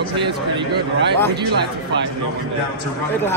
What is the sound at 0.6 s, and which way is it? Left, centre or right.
A man's voice, right.